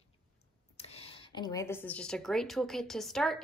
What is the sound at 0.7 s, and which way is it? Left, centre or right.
Speech, centre.